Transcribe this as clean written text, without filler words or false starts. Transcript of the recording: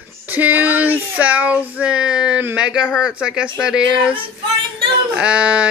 2,000 megahertz, I guess that is.